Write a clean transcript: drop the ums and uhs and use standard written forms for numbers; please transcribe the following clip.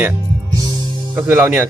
ก็คือเราเนี่ย